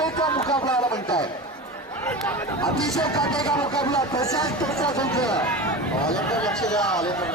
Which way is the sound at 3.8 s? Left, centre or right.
Centre.